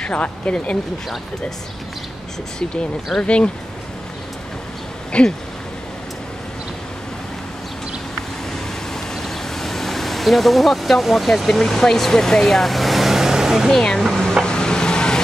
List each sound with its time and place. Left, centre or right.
0.0 s speech: left
3.2 s speech: left
5.1 s speech: left
8.9 s vehicle: centre
13.7 s speech: centre
14.4 s vehicle: centre